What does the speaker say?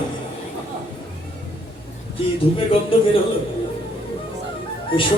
কি ধূপের গন্ধ বের হলো?